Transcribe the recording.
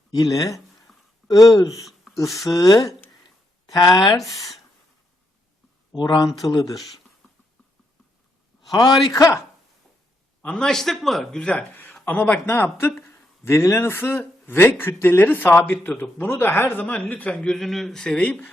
İle öz ısı ters orantılıdır. Harika. Anlaştık mı? Güzel. Ama bak ne yaptık? Verilen ısı ve kütleleri sabit tuttuk. Bunu da her zaman lütfen gözünü seveyim.